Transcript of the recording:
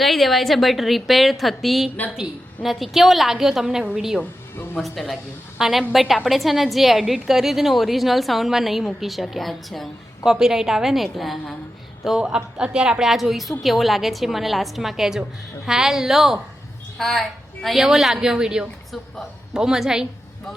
લગાવી દેવાય છે, બટ રિપેર થતી નથી. નથી. કેવો લાગ્યો તમને વિડીયો? બહુ મસ્ત લાગ્યો. અને બટ આપણે છે ને જે એડિટ કર્યું હતું ને, ઓરિજિનલ સાઉન્ડમાં નહીં મૂકી શક્યા. કોપીરાઇટ આવે ને એટલે. હા હા તો અત્યારે આપણે આ જોઈશું, કેવો લાગે છે મને લાસ્ટમાં કહેજો. હેલો. હાય. કેવો લાગ્યો વિડીયો? સુપર. બહુ મજા આવી. બહુ.